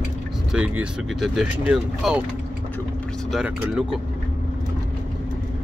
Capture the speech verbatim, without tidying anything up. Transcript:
Staigiai sukite dešinėn. Au, čia prisidarė kalniukų.